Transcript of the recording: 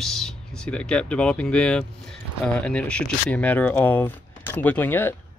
You can see that gap developing there, and then it should just be a matter of wiggling it.